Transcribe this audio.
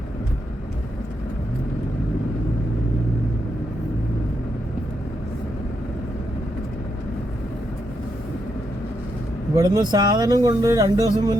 ഇവിടുന്ന് സാധനം കൊണ്ട് 2 ദിവസം മുന്നേ.